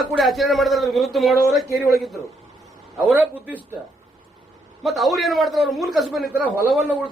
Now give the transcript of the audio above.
ಕೂಡ ಆಚರಣೆ ಮಾಡಿದ್ರೆ ಅದ್ರ ವಿರುದ್ಧ ಮಾಡೋರ ಕೇರಿ ಒಳಗಿದ್ರು, ಅವರ ಬುದ್ಧಿಸ್ಟ್. ಮತ್ತ ಅವ್ರು ಏನ್ ಮಾಡ್ತಾರೆ, ಅವ್ರ ಮೂಲ ಕಸಬು ಏನಿರ್ತಾರ, ಹೊಲವನ್ನು.